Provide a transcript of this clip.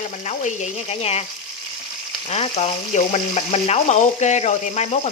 Là mình nấu y vậy nha cả nhà. Đó, còn ví dụ mình nấu mà ok rồi thì mai mốt mình.